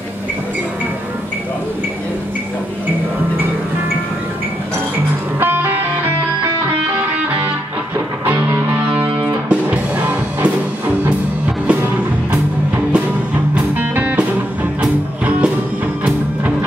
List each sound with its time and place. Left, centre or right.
5.4 s music: right
8.3 s music: right
12.9 s music: centre
13.7 s music: right
14.8 s music: centre